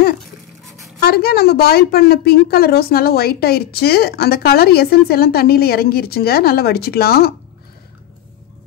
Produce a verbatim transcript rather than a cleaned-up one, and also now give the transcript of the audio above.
பாருங்க, நம்ம பாயில் பண்ண pink colour rose நல்லா ஒயிட் ஆயிருச்சு. அந்த கலர் எசன்ஸ் எல்லாம் தண்ணியில் இறங்கிருச்சுங்க. நல்லா வடிச்சுக்கலாம்.